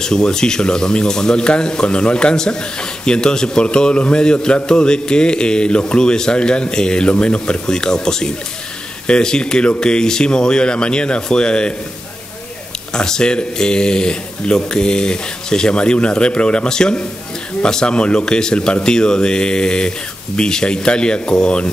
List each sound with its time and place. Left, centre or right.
0.0 s a man's voice: centre
12.9 s a man's voice: centre